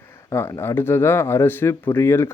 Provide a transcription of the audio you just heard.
அடுத்ததாக அரசு பொறியியல்.